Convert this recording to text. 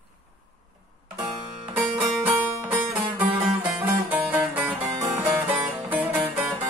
(no speech)